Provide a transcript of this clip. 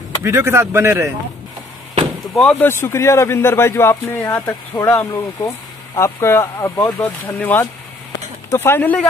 Video के साथ बने रहे। तो बहुत बहुत शुक्रिया रविंदर भाई जो आपने यहाँ तक छोड़ा हम लोगों को, आपका बहुत बहुत धन्यवाद। तो फाइनली।